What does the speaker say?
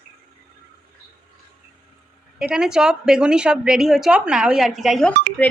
এখানে চপ বেগুনি সব রেডি হয়ে, চপ না ওই আর কি, যাই হোক।